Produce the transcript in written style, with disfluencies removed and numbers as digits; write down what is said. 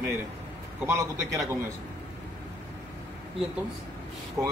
Mire, coma lo que usted quiera con eso. ¿Y entonces? Con